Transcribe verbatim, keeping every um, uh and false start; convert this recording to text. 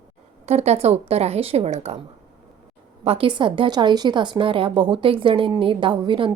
तर त्याचं उत्तर आहे शिवणकाम. बाकी सध्या चाळीशीत असणाऱ्या बहुतेक जणींनी दहावीनंतर.